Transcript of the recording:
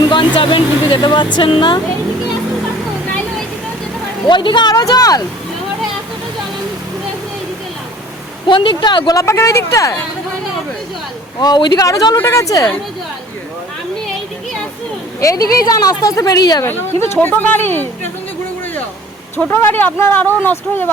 গঞ্জ যাবেন কিন্তু যেতে পারছেন না। ওইদিকে আরো জল। কোন দিকটা? গোলাপবাগের ওই দিকটা? ও, ওইদিকে আরো জল উঠে গেছে। এইদিকেই যান, আস্তে আস্তে বেরিয়ে যাবেন। কিন্তু ছোট গাড়ি, ছোট গাড়ি আপনার আরো নষ্ট হয়ে যাবে।